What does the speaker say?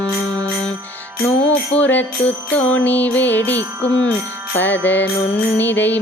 நூபுரத்து தோணி வேடிக்கும் பத நுண்ணிடை.